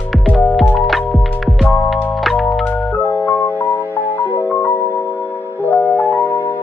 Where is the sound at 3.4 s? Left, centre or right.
Left.